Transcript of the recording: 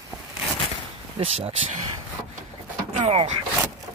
This sucks. Oh.